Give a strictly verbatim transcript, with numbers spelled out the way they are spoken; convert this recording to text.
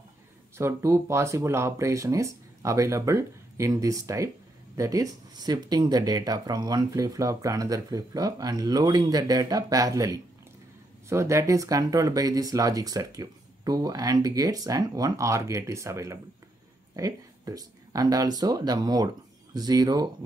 So two possible operation is available in this type, that is shifting the data from one flip-flop to another flip-flop and loading the data parallelly. So that is controlled by this logic circuit. Two AND gates and one OR gate is available, right? This. And also the mode zero,